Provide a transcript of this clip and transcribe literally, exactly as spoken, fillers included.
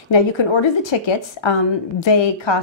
Now you can order the tickets. Um, they cost.